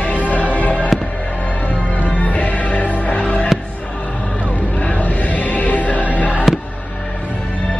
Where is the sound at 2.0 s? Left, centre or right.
Left.